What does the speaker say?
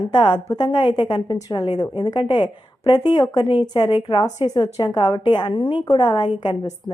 అంత అద్భుతంగా అయితే కనిపించడం లేదు. ఎందుకంటే ప్రతి ఒక్కరిని సరే క్రాస్ చేసి వచ్చాం కాబట్టి అన్నీ కూడా అలాగే కనిపిస్తున్నాయి.